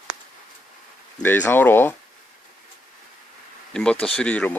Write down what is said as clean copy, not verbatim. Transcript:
네, 이상으로 인버터 수리기를.